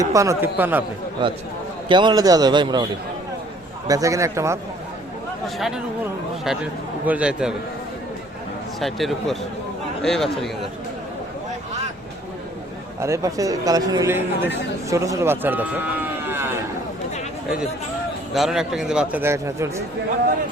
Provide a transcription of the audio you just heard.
53, 53 আপনি। আচ্ছা, কেমন হলে দেওয়া যাবে ভাই মোটামুটি? বেচা কিনা একটা মাপ? 60-এর উপর হবে। 60-এর উপর যাইতে হবে, 60-এর উপর এই বাচ্চাটি কিন্তু। আর এই পাশে কালেকশন কিন্তু ছোটো ছোটো বাচ্চার দর্শক, এই যে দারুণ একটা কিন্তু বাচ্চা দেখাশোনা চলছে।